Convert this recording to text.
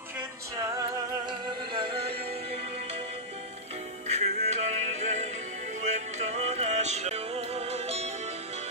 했잖아요. 그런데 왜 떠나셔요?